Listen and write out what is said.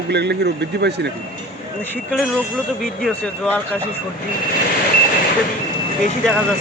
এগুলো কি রোগ বৃদ্ধি পাইছে নাকি? মানে শীতকালীন রোগগুলো তো বৃদ্ধি হচ্ছে, জ্বর, কাশি, সর্দি ইত্যাদি বেশি দেখা যাচ্ছে।